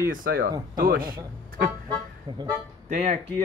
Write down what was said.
Isso aí, ó. Toshi. Tem aqui